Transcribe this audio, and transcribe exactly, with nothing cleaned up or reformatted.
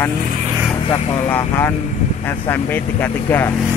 Sekolahan S M P tiga puluh tiga.